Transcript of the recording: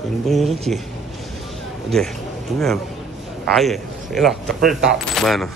Tem um banheiro aqui. Cadê? Aqui mesmo. Ai, é. Sei lá, tá apertado. Mano,